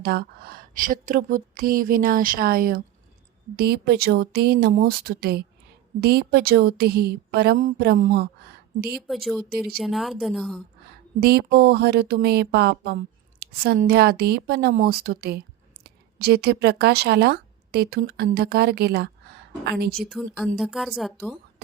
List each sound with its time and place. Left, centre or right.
0.0 s a woman's voice: right
9.0 s speech: centre
11.2 s a woman's voice: right
20.0 s speech: centre